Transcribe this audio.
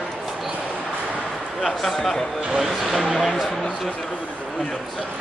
Right, kein Geheimnis von uns.